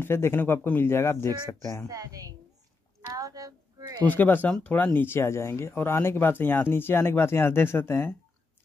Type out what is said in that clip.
देखने को आपको मिल जाएगा, आप देख सकते हैं। तो उसके बाद से हम थोड़ा नीचे आ जाएंगे और आने के बाद से यहाँ नीचे आने के बाद यहाँ देख सकते हैं।